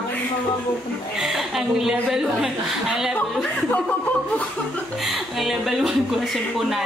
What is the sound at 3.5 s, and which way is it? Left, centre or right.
Speech, centre.